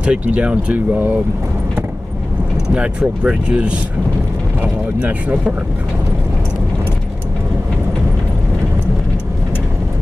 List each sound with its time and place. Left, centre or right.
0.0 s speech: centre
0.9 s speech: right
2.7 s speech: centre